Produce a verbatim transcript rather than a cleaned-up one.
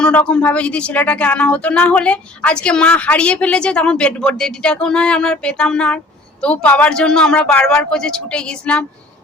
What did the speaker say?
রকমভাবে যদি ছেলেটাকে আনা হতো, না হলে আজকে মা হারিয়ে ফেলেছে, তখন বেড বডিটাকেও নয় আমরা পেতাম না আর। তবু পাওয়ার জন্য আমরা বারবার করে ছুটে গেছিলাম।